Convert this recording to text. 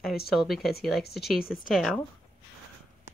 I was told because he likes to chase his tail.